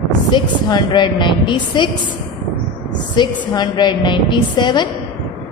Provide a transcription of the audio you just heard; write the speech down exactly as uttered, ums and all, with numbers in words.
Six hundred ninety six, six hundred ninety seven.